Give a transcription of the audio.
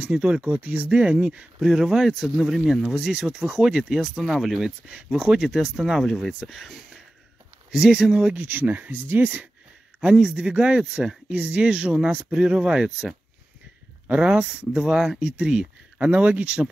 Не только от езды, они прерываются одновременно. Вот здесь вот выходит и останавливается, выходит и останавливается. Здесь аналогично. Здесь они сдвигаются и здесь же у нас прерываются. Раз, два и три. Аналогично.